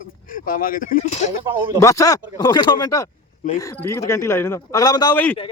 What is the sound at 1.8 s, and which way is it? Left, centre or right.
A man's voice, centre.